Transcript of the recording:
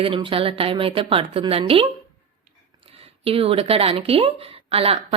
నిమిషాల టైం అయితే పడుతుందండి ఇవి ఉడకడానికి. అలా.